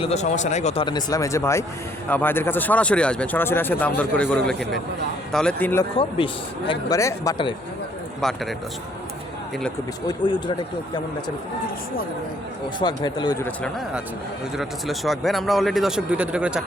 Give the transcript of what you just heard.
তো সমস্যা নাই, গত হাটে নিয়েছিলাম। এই যে ভাই, ভাইদের কাছে সরাসরি আসবেন, সরাসরি আসে দাম দর করে গরুগুলো কিনবেন। তাহলে 3,20,000 একবারে বাটার রেট, দর্শক 3,20,000। ওই জোড়াটা একটু কেমন বেচা বিক্রি? ও সোহাগ ভাই, তাহলে ওই জোড়া ছিল না? আচ্ছা, ওই জোড়াটা ছিল সোহাগ ভাই। আমরা অলরেডি দর্শক দুইটা দুটো করে চারটা।